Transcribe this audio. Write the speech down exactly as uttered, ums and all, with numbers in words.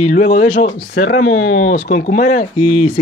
Y luego de ello cerramos con Kumara y